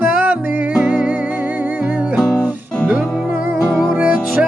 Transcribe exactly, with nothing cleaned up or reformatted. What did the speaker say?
눈물에.